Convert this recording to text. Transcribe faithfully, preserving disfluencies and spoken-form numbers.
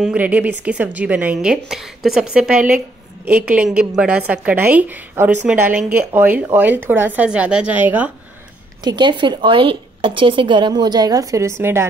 मूंग ready. अब इसकी सब्जी बनाएंगे। तो सबसे पहले एक लेंगे बड़ा सा कढ़ाई और उसमें डालेंगे ऑयल। ऑयल थोड़ा सा ज़्यादा जाएगा, ठीक है। फिर ऑयल अच्छे से गर्म हो जाएगा, फिर उसमें डाल।